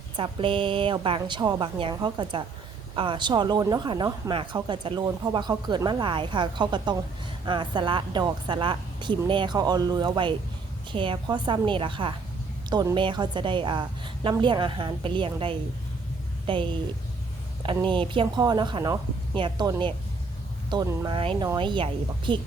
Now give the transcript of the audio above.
จับแล้วบางช่อบางอย่างเขาก็จะ ช่อโลนเนาะค่ะเนาะหมากเขาก็จะโลนเพราะว่าเขาเกิดมาหลายค่ะ เขาก็ต้อง สละดอกสละถิ่มแน่เขาเอาเหลือไว้แค่พอซ้ำนี่แหละค่ะต้นแม่เขาจะได้ ลำเลียงอาหารไปเลี้ยงได้ อันนี้เพียงพอเนาะค่ะเนาะเนี่ยต้นเนี่ย ต้นไม้น้อยใหญ่บักพริก